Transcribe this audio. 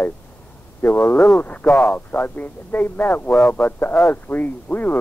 There were little scarves. I mean, they meant well, but to us, we were